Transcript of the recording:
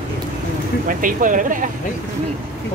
มันตีเปิดเลยก็ได้อะ เฮ้ย